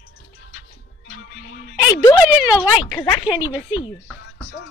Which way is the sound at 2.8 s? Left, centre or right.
Centre.